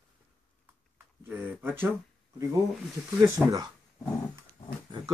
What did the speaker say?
이제 봤죠? 그리고 이렇게 끄겠습니다.